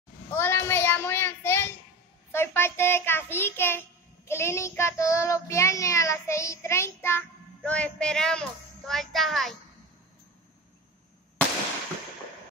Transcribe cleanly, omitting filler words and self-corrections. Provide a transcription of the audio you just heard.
Hola, me llamo Yancel, soy parte de Cacique, clínica todos los viernes a las 6:30. Los esperamos, Toa Alta High.